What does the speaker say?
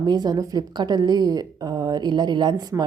Amazon, ಫ್ಲಿಪ್ಕಾರ್ಟಲ್ಲಿ ಇಲ್ಲ ರಿಲಯನ್ಸ್.